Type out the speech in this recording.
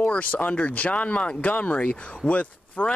Force under John Montgomery with